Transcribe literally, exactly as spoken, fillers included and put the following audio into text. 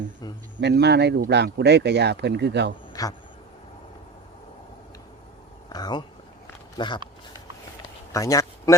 อืม แม่นมาในรูปร่างผู้ใดก็อย่าเพิ่นคือเก่า ครับ เอานะครับตายักษ์นะ